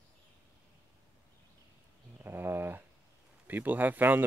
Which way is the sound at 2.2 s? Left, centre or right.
Right.